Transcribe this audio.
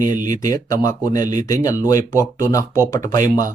લીધે, તમાકુને લીધે ન્યા લોહી પોકતું ના પોપટભાઈમાં.